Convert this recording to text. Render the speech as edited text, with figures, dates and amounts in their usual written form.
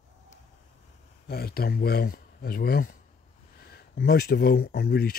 That has done well as well. And most of all, I'm really